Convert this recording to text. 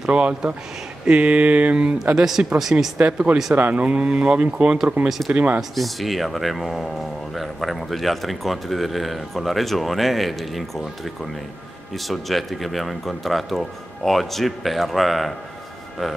Volta. E adesso i prossimi step quali saranno? Un nuovo incontro, come siete rimasti? Sì, avremo degli altri incontri con la Regione e degli incontri con i soggetti che abbiamo incontrato oggi per